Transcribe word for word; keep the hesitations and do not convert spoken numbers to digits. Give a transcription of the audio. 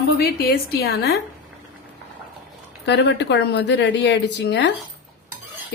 ரொம்பவே டேஸ்டியான கருவாட்டு குழம்பு வந்து ரெடி ஆயிடுச்சுங்க.